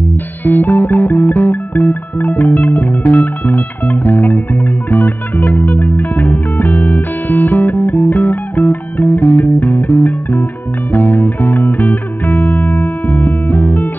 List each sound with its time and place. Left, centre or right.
0.4 s music: left